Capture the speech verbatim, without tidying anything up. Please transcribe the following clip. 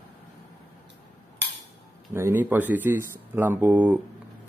Nah, ini posisi lampu.